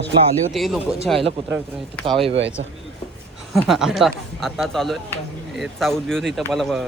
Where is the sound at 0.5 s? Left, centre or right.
Centre.